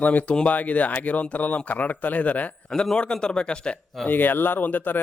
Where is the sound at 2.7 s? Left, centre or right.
Centre.